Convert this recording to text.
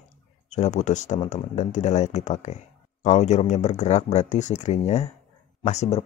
Sudah putus teman-teman dan tidak layak dipakai. Kalau jarumnya bergerak berarti sikringnya masih.